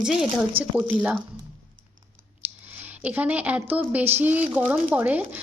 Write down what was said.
যে এটা হচ্ছে কতিলা। এখানে এত বেশি গরম পড়ে।